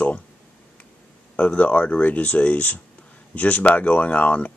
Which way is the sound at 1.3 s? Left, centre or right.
Left.